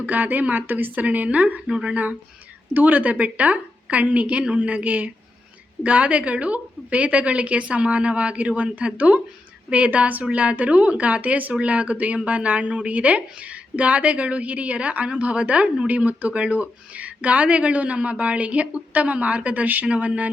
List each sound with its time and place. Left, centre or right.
0.0 s a woman's voice: right
2.7 s a woman's voice: right